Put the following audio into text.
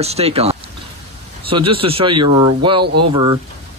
Steak on. So just to show you, we're well over